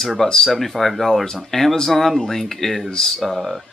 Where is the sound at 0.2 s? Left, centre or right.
Centre.